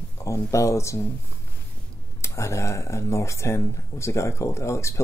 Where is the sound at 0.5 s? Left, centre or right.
Left.